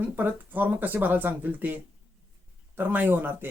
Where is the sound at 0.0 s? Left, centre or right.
Right.